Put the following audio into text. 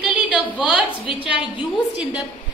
The words which are used in the